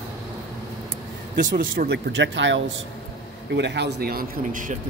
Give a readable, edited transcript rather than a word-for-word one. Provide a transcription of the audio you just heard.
This would have stored like projectiles. It would have housed the oncoming ship.